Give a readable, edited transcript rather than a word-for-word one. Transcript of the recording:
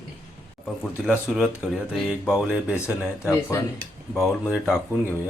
आपण कृतीला सुरुवात करूया. तर एक बाऊल हे बेसन आहे, ते आपण बेसन आहे. बाऊलमध्ये टाकून घेऊया.